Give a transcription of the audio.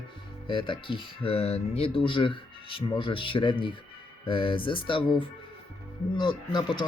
takich niedużych, może średnich zestawów. No, na początek.